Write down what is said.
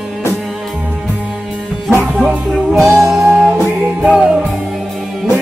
Far from the world we know.